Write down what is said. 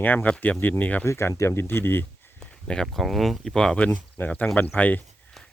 งามครับเตรียมดินนี่ครับคือการเตรียมดินที่ดี นะครับของอีพ่อเพิ่นนะครับทั้งบันไพ